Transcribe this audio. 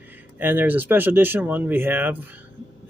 And there's a special edition one we have.